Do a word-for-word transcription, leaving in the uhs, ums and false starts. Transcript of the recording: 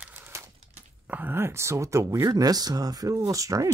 All right, so with the weirdness, uh, I feel a little strange.